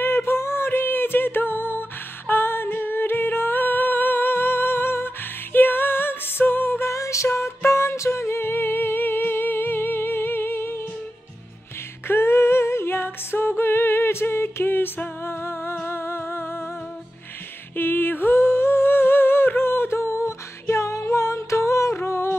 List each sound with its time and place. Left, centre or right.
0.0 s music: left
6.9 s music: left
7.2 s music: left
12.1 s a capella: left
15.2 s music: left
17.7 s humming: left
21.9 s humming: left